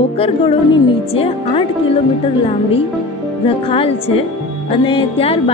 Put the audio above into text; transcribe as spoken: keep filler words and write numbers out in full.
ગોકરગડોની નીચે આઠ કિલોમીટર લાંબી રખાલ છે અને ત્યારબાદ.